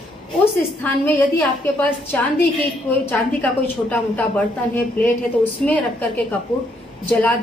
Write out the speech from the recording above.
उस स्थान में यदि आपके पास चांदी का कोई छोटा मोटा बर्तन है, प्लेट है, तो उसमें रख करके कपूर जला।